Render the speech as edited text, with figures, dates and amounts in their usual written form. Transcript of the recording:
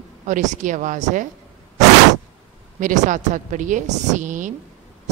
और इसकी आवाज़ है। मेरे साथ साथ पढ़िए, सीन।